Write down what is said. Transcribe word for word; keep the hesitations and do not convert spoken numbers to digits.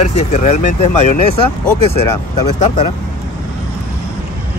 Si es que realmente es mayonesa o qué será. Tal vez tártara.